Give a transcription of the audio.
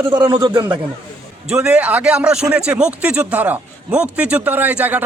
তারা নজর দেন না কেন? যদি আগে আমরা শুনেছি মুক্তিযোদ্ধারা এই জায়গাটা।